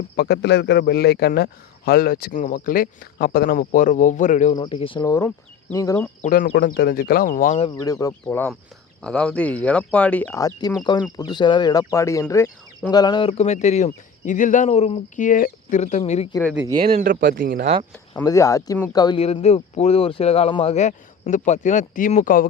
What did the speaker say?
பக்கத்தில் இருக்கிற பெல் ஐக்கானை ஆலில் வச்சுக்கோங்க மக்களே. அப்போ தான் நம்ம போகிற ஒவ்வொரு வீடியோ நோட்டிஃபிகேஷனில் வரும், நீங்களும் உடனுக்குடன் தெரிஞ்சுக்கலாம். வாங்க வீடியோக்குள்ளே போகலாம். அதாவது எடப்பாடி அதிமுகவின் பொதுச் செயலாளர் எடப்பாடி என்று உங்கள் அனைவருக்குமே தெரியும். இதில் தான் ஒரு முக்கிய திருத்தம் இருக்கிறது. ஏனென்று பார்த்தீங்கன்னா, நமது அதிமுகவில் இருந்து இப்போது ஒரு சில காலமாக வந்து பார்த்தீங்கன்னா திமுகவுக்கு.